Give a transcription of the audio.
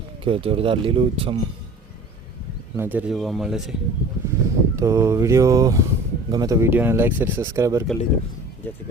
કે જોરદાર લીલુંછમ નજર જોવા મળે છે. તો વિડીયો ગમે તો વિડીયોને like, share, subscriber કરી લેજો, જેથી.